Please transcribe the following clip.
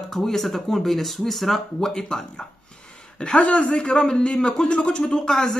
قوية ستكون بين سويسرا وإيطاليا. الحاجة أعزائي الكرام اللي ما كنتش متوقعها.